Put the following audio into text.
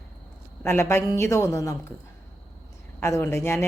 നല്ല ഭംഗി തോന്നും നമുക്ക്. അതുകൊണ്ട് ഞാൻ.